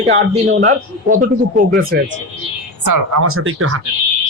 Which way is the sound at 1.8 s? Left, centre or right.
Right.